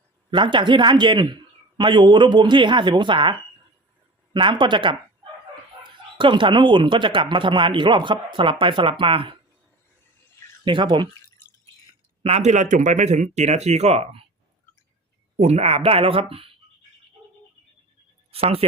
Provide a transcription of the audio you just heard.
หลังจากที่น้ำเย็นมาอยู่อุณหภูมิที่50องศา น้ำก็จะกลับ เครื่องทำน้ำอุ่นก็จะกลับมาทำงานอีกรอบครับ สลับไปสลับมา นี่ครับผม น้ำที่เราจุ่มไปไม่ถึงกี่นาทีก็ อุ่นอาบได้แล้วครับ ฟังเสียง